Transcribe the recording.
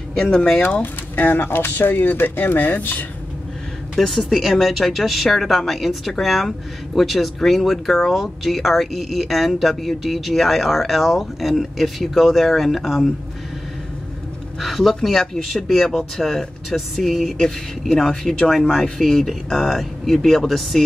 In the mail, and I'll show you the image. This is the image. I just shared it on my Instagram, which is Greenwood Girl, GreenWdGirl. And if you go there and look me up, you should be able to see, if you know, if you join my feed, you'd be able to see.